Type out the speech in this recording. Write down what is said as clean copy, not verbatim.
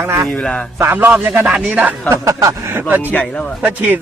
นะ มีเวลา สามรอบยังขนาดนี้นะ รอบใหญ่แล้วอะ ถ้าฉีด